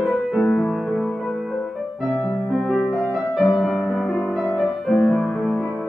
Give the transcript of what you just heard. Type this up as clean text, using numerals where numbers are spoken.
(no speech)